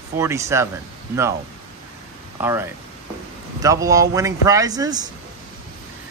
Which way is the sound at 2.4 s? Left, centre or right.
Centre.